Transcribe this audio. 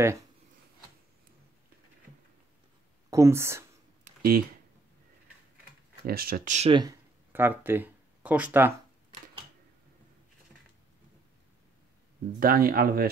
Kums i jeszcze trzy karty Koszta. Dani Alves.